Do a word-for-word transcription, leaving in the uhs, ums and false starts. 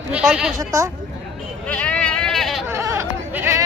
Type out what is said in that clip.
तुम्ही कॉल करू शकता.